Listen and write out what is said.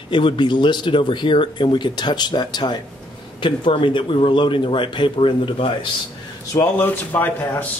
It would be listed over here and we could touch that type, confirming that we were loading the right paper in the device. So I'll load some bypass.